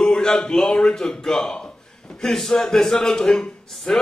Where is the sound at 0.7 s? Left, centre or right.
Centre.